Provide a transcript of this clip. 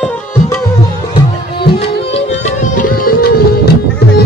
(no speech)